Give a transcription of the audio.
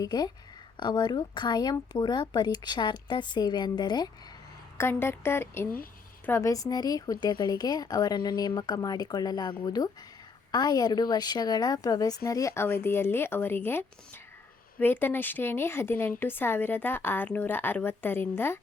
ಅವರು ಖಾಯಂ ಪೂರ್ವ ಪರೀಕ್ಷಾರ್ಥ ಸೇವೆ, ಅಂದರೆ ಕಂಡಕ್ಟರ್ ಇನ್ ಪ್ರೊಬೇಷನರಿ ಹುದ್ದೆಗಳಿಗೆ ಅವರನ್ನು ನೇಮಕ ಮಾಡಿಕೊಳ್ಳಲಾಗುವುದು. ಆ 2 ವರ್ಷಗಳ ಪ್ರೊಬೇಷನರಿ ಅವಧಿಯಲ್ಲಿ ಅವರಿಗೆ ವೇತನ ಶ್ರೇಣಿ 18,660ರಿಂದ.